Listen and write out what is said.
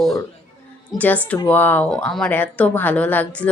Just wow, আমার এত ভালো লাগছিল।